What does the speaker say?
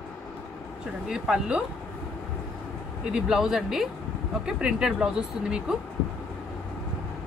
చూడండి, ఇది పళ్ళు, ఇది బ్లౌజ్ అండి. Okay, printed blouse వస్తుంది మీకు.